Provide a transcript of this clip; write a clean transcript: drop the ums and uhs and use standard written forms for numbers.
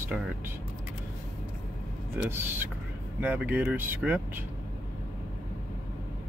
Start this navigator script.